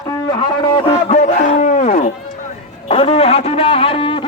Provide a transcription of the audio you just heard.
হারানো বিজ্ঞপ্তি, খুনি হাসিনা হারিয়ে।